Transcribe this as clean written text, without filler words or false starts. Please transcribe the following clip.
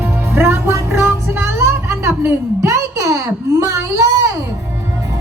รางวัลรองชนะเลิศอันดับหนึ่งได้แก่หมายเลข